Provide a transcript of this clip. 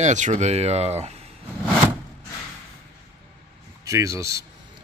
That's for the, Jesus.